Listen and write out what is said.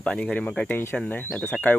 पाणी घरी, मग काही टेन्शन नाही. नाही तर सकाळी.